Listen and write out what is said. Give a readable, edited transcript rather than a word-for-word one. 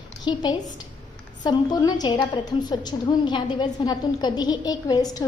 ही paste संपूर्ण चेहरा प्रथम स्वच्छ धुवून घ्या. दिवसभरातून कधीही एक वेळेस.